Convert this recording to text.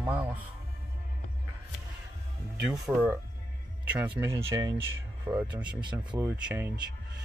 Miles. Due for a transmission change, for a transmission fluid change.